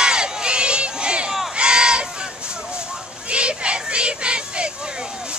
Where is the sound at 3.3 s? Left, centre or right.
Right.